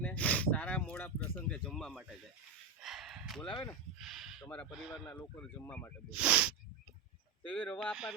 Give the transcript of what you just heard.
સારા મોડા પ્રસંગે જમવા માટે જાય, બોલાવે ને, તમારા પરિવારના લોકોને જમવા માટે બોલાવે, તો એવી રવા આપા.